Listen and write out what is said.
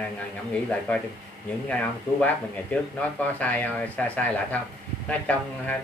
Ngẫm nghĩ lại coi những ông chú bác mình ngày trước nói có sai sai sai lại không? Nó trong.